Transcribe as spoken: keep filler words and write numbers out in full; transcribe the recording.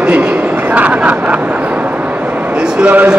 Et c'est la raison.